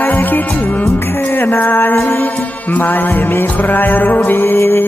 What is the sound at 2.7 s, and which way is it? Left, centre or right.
Music, left.